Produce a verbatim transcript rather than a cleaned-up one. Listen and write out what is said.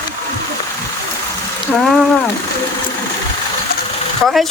ค่ะ ขอให้